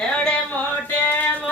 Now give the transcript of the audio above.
एवढे मोठे.